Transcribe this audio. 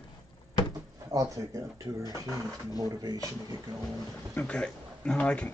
I'll take it up to her. She needs motivation to get going. Okay. Now I can.